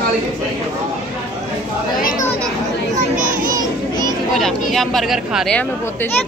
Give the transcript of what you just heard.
हो जा, ये हम बर्गर खा रहे हैं, हमें बहुत तेज।